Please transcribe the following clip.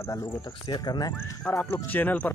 ज़्यादा लोगों तक शेयर करना है। और आप लोग चैनल पर।